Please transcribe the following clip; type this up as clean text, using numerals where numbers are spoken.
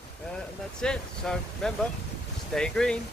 And that's it. So remember, stay green.